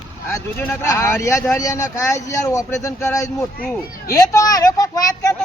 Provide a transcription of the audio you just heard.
આ જોજો, નકરા હરિયા જ હરિયા ના ખાય છે યાર, ઓપરેશન કરાય છે મોટું. એ તો આરે કોક વાત કરતો.